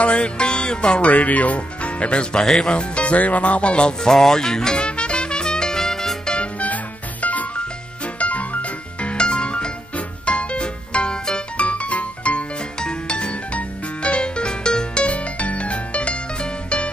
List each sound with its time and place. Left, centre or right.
0.0 s music: left
1.1 s speech: left
3.8 s music: centre
6.6 s music: left
9.0 s music: left
11.5 s music: left
15.0 s music: left